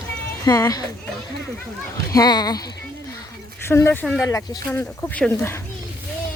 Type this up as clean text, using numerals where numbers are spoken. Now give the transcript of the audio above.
হ্যাঁ হ্যাঁ, সুন্দর সুন্দর লাগছে, সুন্দর, খুব সুন্দর।